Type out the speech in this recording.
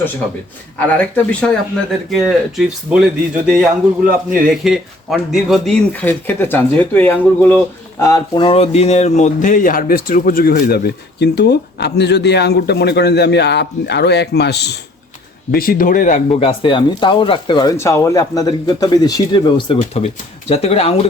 হবে। আর আরেকটা বিষয় আপনাদেরকে টিপস বলে দিই, যদি এই আঙ্গুরগুলো আপনি রেখে অনেক দীর্ঘদিন খেতে চান, যেহেতু এই আঙ্গুরগুলো আর 15 দিনের মধ্যেই হারভেস্টের উপযোগী হয়ে যাবে, কিন্তু আপনি যদি এই আঙ্গুরটা মনে করেন যে আমি আরও এক মাস বেশি ধরে রাখবো গাছে, আমি তাও রাখতে পারেন। তাহলে আপনাদের কী করতে হবে, যে শীটের ব্যবস্থা করতে হবে, যাতে করে আঙুর।